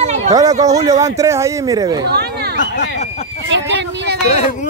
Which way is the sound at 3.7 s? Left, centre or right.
Right.